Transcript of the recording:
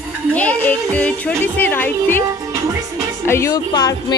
ये एक छोटी सी राइड थी अयूब पार्क में।